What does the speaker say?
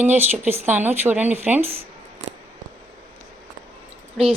చేసి చూపిస్తాను చూడండి ఫ్రెండ్స్. ఇప్పుడు ఈ